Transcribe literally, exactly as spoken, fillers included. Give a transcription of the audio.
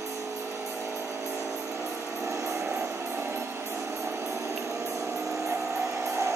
(no speech)